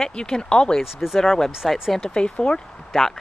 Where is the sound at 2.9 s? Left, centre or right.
Centre.